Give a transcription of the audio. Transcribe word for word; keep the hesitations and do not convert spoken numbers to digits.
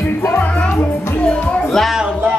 Loud, loud.